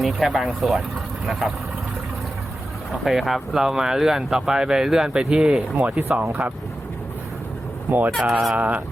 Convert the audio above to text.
นี้แค่บางส่วนนะครับ โอเคครับ เรามาเลื่อนต่อไปไปเลื่อนไปที่โหมดที่ 2 ครับ โหมด